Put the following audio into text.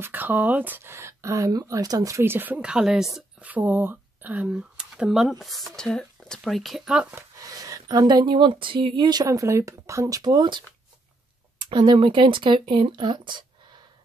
Card. I've done three different colours for the months to break it up. And then you want to use your envelope punch board, and then we're going to go in at